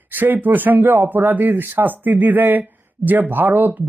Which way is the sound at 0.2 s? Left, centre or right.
Right.